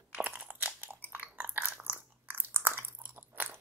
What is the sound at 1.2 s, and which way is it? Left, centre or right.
Biting, right.